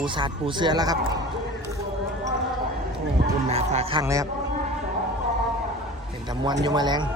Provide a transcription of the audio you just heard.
ปูสาดปูเสือแล้วครับ โอ้อุ่นหนาฝาข้างเลยครับ เป็นตะมวนอยู่มาแรง